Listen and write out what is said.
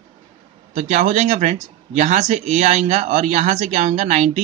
तो क्या हो जाएगा फ्रेंड्स, यहाँ से ए आएगा और यहाँ से क्या होगा 90।